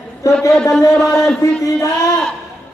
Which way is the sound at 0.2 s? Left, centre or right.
Left.